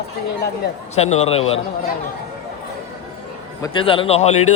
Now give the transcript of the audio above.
यायला लागल्यात. शनिवार रविवार. मग ते झालं ना हॉलिडे.